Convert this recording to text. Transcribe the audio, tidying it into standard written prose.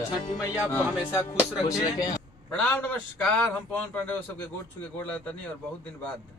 छठी मैया आपको हमेशा खुश रखें। प्रणाम नमस्कार, हम पवन पांडे सबके गोड़ छू के गोड़ लगतनी और बहुत दिन बाद।